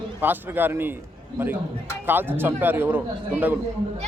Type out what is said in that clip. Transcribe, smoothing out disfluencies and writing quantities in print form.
Pastor గారిని మరి కాల్చి చంపారు ఎవరో దుండగులు.